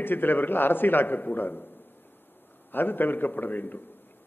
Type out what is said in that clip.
கட்சி தலைவர்கள் அரசியலாக்கக்கூடாது, அது தவிர்க்கப்பட வேண்டும்.